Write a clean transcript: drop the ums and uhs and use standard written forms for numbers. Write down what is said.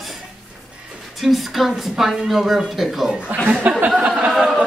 Two skunks fighting over a pickle.